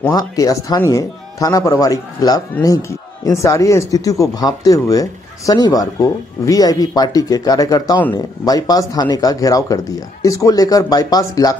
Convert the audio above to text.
वहां के स्थानीय थाना प्रभारी के खिलाफ नहीं की। इन सारी स्थिति को भांपते हुए शनिवार को वीआईपी पार्टी के कार्यकर्ताओं ने बाईपास थाने का घेराव कर दिया। इसको लेकर बाईपास इलाके।